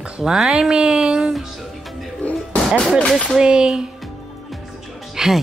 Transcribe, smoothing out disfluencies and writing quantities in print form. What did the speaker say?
Climbing effortlessly. Hey.